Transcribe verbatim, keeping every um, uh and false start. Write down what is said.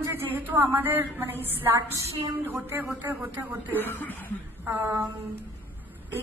যে যেহেতু আমাদের মানে এই স্লাট শেমড হতে হতে হতে হতে আম, এই।